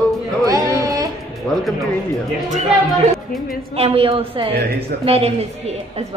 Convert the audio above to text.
How are you? Welcome to India. And we also met him as here as well.